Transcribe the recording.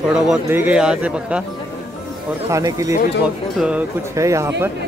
थोड़ा बहुत ले गए यहाँ से पक्का। और खाने के लिए भी बहुत कुछ है यहाँ पर।